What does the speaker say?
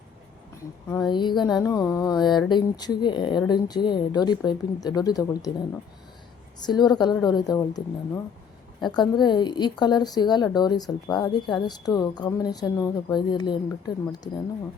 ಈಗ ನಾನು 2 ಇಂಚಿಗೆ ಡೋರಿ ಪೈಪಿಂಗ್ ಡೋರಿ ತೊಗೊಳ್ತೀನಿ ನಾನು. ಸಿಲ್ವರ್ ಕಲರ್ ಡೋರಿ ತೊಗೊಳ್ತೀನಿ ನಾನು. ಯಾಕಂದರೆ ಈ ಕಲರ್ ಸಿಗೋಲ್ಲ ಡೋರಿ ಸ್ವಲ್ಪ. ಅದಕ್ಕೆ ಆದಷ್ಟು ಕಾಂಬಿನೇಷನ್ನು ಸ್ವಲ್ಪ ಇದಿರಲಿ ಅಂದ್ಬಿಟ್ಟು ಏನು ಮಾಡ್ತೀನಿ ನಾನು.